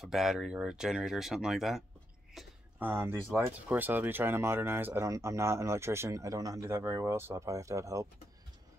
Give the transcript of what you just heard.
A battery or a generator or something like that. These lights, of course, I'll be trying to modernize. I'm not an electrician. I don't know how to do that very well, so I'll probably have to have help.